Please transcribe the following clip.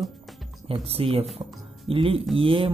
HCF. ಇಲ್ಲಿ A.